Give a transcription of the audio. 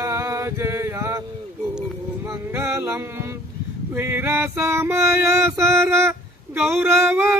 ಜಯ ಗುರು ಮಂಗಲಂ. ವೀರ ಸಮಯ ಸರ ಗೌರವ.